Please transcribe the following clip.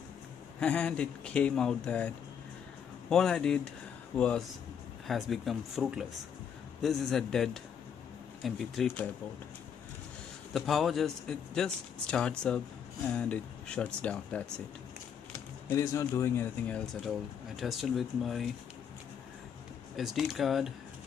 And it came out that all I did has become fruitless. This is a dead MP3 player board. The power just starts up and it shuts down. That's it. It is not doing anything else at all. I tested with my SD card.